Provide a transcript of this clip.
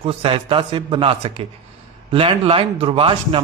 को सहजता से बना सके। लैंडलाइन दूरभाष।